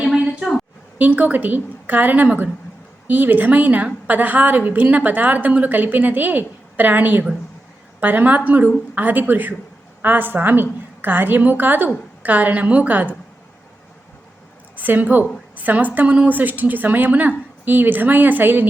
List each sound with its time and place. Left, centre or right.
0.0 s a sound: centre
0.9 s a woman's voice: right
14.8 s a woman's voice: right